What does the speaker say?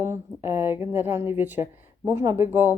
Generalnie wiecie, można by go.